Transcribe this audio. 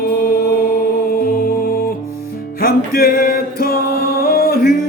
함께 타는.